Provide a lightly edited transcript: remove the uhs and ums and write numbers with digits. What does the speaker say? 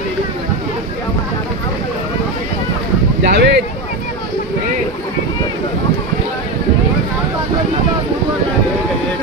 Javed.